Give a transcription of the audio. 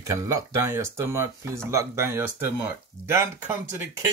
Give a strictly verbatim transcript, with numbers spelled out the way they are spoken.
You can lock down your stomach. Please lock down your stomach. Don't come to the kitchen.